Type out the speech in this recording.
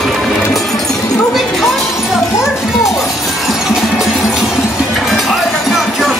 Moving carpets are worth more. I am not your